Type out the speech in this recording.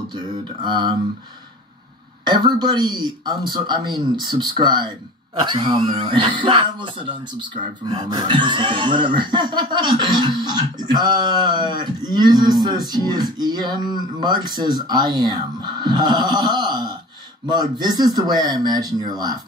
Dude. Everybody, subscribe to Hominoid. I almost said unsubscribe from Hominoid. That's okay, whatever. User says he is Ian. Mug says I am. Mug, this is the way I imagine your laugh.